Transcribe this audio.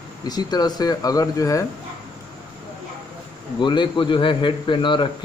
इसी तरह से अगर जो है गोले को जो है हेड पे न रख।